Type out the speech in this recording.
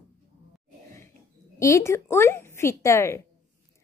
Eid ul Fitr.